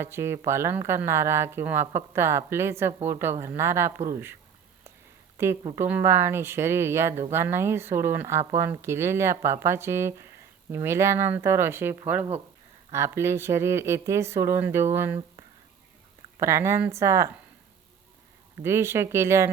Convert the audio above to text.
चे पालन करणारा किंवा फक्त आपलेच पोट भरणारा पुरुष. ते कुटुंब आणि शरीर या दोघांनाही सोडून आपण केलेल्या पापाचे मेल्यानंतर असे फळ भोगतो. आपले शरीर येथेच सोडून देऊन प्राण्यांचा द्वेष केल्याने.